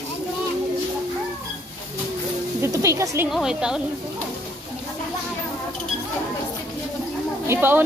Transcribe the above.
Dito pa ikasling oh, taon. Ipaon.